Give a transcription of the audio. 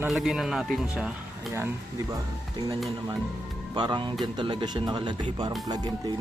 Nalagay na natin siya. Ayan, di ba? Tingnan niyo naman. Parang dyan talaga siya nakalagay, parang plug and play.